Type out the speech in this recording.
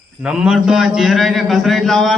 Number તો આ ચહેરાને કસરાઈ લાવવા.